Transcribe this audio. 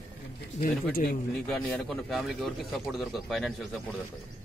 Benefit నీకు కానీ అనుకున్న ఫ్యామిలీకి ఎవరికి సపోర్ట్ దొరకదు, ఫైనాన్షియల్ సపోర్ట్ దొరకదు.